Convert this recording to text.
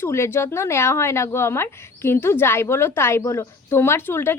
চুলের যত্ন নেওয়া হয় না গো আমার, কিন্তু যাই বলো তাই বলো, তোমার চুলটা।